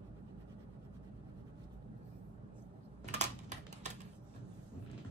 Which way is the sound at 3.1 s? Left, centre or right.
Right.